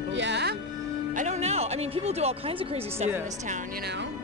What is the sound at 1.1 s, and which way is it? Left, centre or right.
Speech, right.